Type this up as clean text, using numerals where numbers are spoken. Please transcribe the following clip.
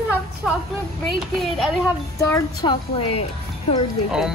They have chocolate bacon and they have dark chocolate covered bacon. Oh.